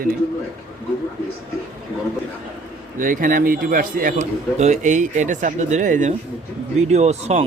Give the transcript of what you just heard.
তো এখানে আমি ইউটিউবে আসছি এখন। তো এটা চাপতে ধরে এই যে ভিডিও সং।